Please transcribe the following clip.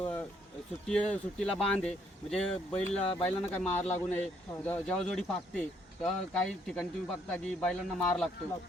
सुट्टीला बांध आहे, म्हणजे बैलांना काय मार लागू नये. जेव्हा जोडी फाकते तेव्हा काही ठिकाणी तुम्ही बघता की बैलांना मार लागतो.